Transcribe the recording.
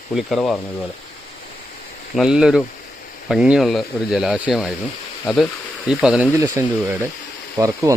പുളിക്കടവായിരുന്നു. ഇതുപോലെ നല്ലൊരു ഭംഗിയുള്ള ഒരു ജലാശയമായിരുന്നു അത്. ഈ 15 ലക്ഷം രൂപയുടെ വർക്ക്.